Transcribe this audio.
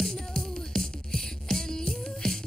No, and you.